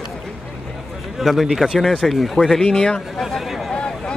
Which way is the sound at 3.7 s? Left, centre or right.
Centre.